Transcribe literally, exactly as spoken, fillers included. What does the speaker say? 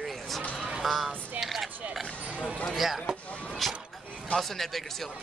Um, Stamp that shit. Yeah. Also, Ned Baker Seal.